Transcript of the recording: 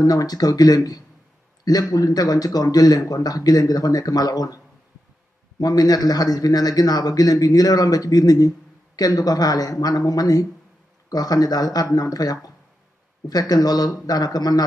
Newoon ci kaw giléem gi, lépp luñ tegoon ci kawam jël leen ko, ndax giléem gi dafa nekk mal'uuna. Moom mi nettali xadis bi nee na ginnaaw ba giléem bi nii lay rombe ci biir nit ñi, kenn du ko faale, maanaam mu mën ni koo xam ne daal àddunaam dafa yàqu. Bu fekkee loolu daanaka mën naa.